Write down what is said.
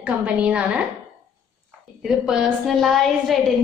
കമ്പനിന്നാണ്. ഇത് പേഴ്സണലൈസ്ഡ് ആയിട്ട്.